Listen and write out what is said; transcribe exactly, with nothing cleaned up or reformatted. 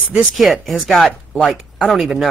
This kit has got, like, I don't even know.